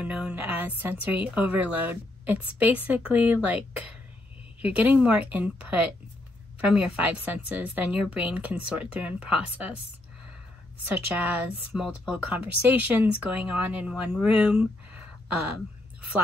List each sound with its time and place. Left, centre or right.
0.0 s a woman's voice: centre
11.1 s a woman's voice: centre